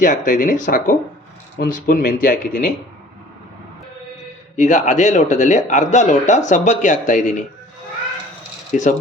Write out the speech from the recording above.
ಹಾಕ್ತಾಯಿದ್ದೀನಿ, ಸಾಕು. ಒಂದು ಸ್ಪೂನ್ ಮೆಂತ್ಯ ಹಾಕಿದ್ದೀನಿ. ಈಗ ಅದೇ ಲೋಟದಲ್ಲಿ ಅರ್ಧ ಲೋಟ ಸಬ್ಬಕ್ಕಿ ಹಾಕ್ತಾಯಿದ್ದೀನಿ. ಈ.